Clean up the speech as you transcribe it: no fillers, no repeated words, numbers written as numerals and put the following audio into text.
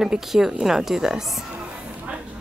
To be cute, you know, do this.